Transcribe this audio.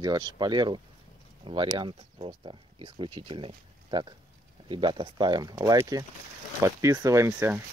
Делать шпалеру. Вариант просто исключительный. Так, ребята, ставим лайки, подписываемся.